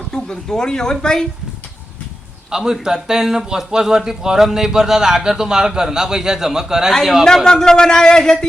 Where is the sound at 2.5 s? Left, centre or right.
Centre.